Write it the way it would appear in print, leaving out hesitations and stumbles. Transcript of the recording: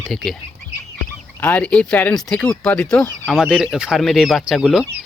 থেকে। আর এই প্যারেন্টস থেকে উৎপাদিত আমাদের ফার্মের এই বাচ্চাগুলো।